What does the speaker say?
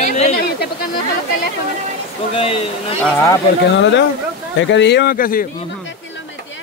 Bueno, ¿y usted por qué no deja los teléfonos? Ajá, ¿por qué no los dejo? Es que dijimos que sí.